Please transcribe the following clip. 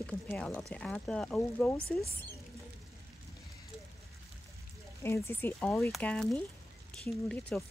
Compare a lot to other old roses. And this is origami, cute little.